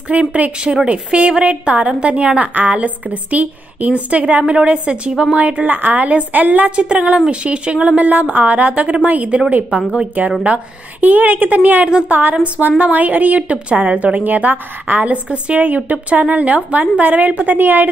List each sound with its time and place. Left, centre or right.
0.1 s a woman's voice: right